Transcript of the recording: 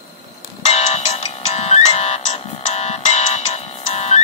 (no speech)